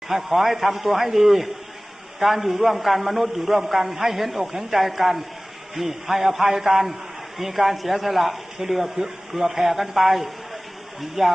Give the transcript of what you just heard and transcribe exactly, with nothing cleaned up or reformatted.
ให้ขอให้ทำตัวให้ดี การอยู่ร่วมกันมนุษย์อยู่ร่วมกันให้เห็นอกเห็นใจกัน นี่ให้อภัยกันมีการเสียสละเผื่อเผื่อแผ่กันไป อย่า